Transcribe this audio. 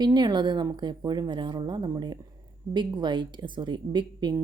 പിന്നെയുള്ളത് നമുക്ക് എപ്പോഴും വരാറുള്ള നമ്മുടെ big white, sorry, big pink.